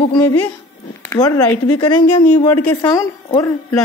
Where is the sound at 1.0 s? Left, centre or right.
Centre.